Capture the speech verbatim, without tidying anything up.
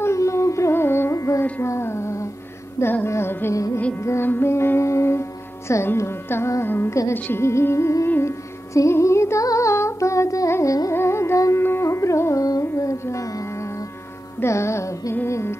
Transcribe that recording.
నన్ను బ్రోవరా దావేగమే సన్నుతాంగ శ్రీ సీతాపద నన్ను బ్రోవరా దావే.